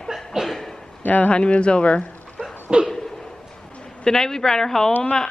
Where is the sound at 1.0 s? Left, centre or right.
Left.